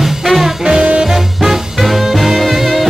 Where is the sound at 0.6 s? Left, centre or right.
Right.